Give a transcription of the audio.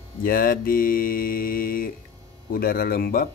Jadi udara lembab.